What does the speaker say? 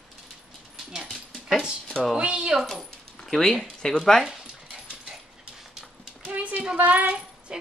Yeah. Okay, so Kiwi, say goodbye. Can we say goodbye? Say